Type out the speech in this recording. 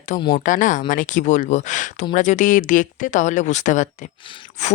এত মোটা না, মানে কি বলবো, তোমরা যদি দেখতে তাহলে বুঝতে পারতে।